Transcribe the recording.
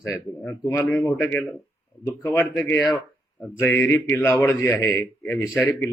आहे तुम्ही. तुम्हाला मी मोठं केलं. दुःख वाटतं की या जहरी पिल्लावळ जी आहे, या विषारी.